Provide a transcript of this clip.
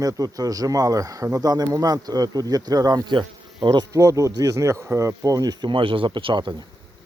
Ми тут зжимали. На даний момент тут є три рамки розплоду, дві з них повністю майже запечатані.